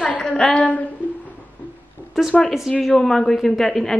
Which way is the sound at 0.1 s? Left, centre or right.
Left.